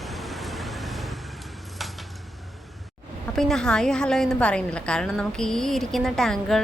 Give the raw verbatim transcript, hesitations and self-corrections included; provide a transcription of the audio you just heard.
അപ്പോൾ ഇന്ന് hi hello എന്ന് പറയുന്നില്ല, കാരണം നമുക്ക് ഈ ഇരിക്കുന്ന ടാങ്കുകൾ.